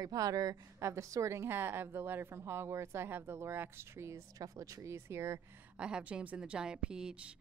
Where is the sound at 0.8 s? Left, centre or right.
Right.